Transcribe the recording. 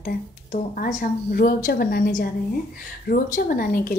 है। तो आज हम रूह अफ़ज़ा बनाने जा रहे हैं। रूह अफ़ज़ा बनाने के